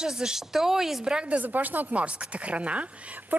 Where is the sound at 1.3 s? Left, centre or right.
Right.